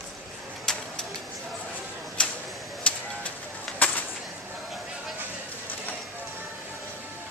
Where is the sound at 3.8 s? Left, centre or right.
Left.